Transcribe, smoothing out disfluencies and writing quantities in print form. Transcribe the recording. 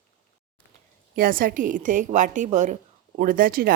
यासाठी इथे एक वाटीभर उडदाची डाळ.